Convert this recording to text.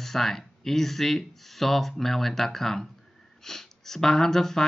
Site easysolvemalware.com. SpyHunter 5